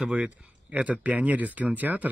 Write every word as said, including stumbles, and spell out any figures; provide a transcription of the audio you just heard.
Этот пионерец кинотеатр.